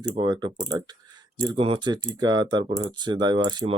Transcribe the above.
পাওয়া একটা প্রোডাক্ট। যেরকম হচ্ছে টিকা, তারপরে হচ্ছে দাইওয়া।